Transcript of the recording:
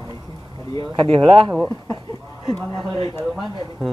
Ka dieu heula, Bu. Mangga heureuy kaluman.